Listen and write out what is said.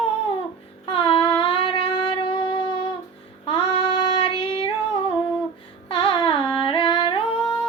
ஆராரோ ஆரிரோ ஆராரோ.